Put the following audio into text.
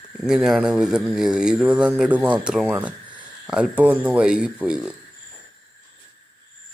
ഇങ്ങനെയാണ് വിതരണം ചെയ്തത്. 20-ാം ഗഡു മാത്രമാണ് അല്പം ഒന്ന് വൈകിപ്പോയത്.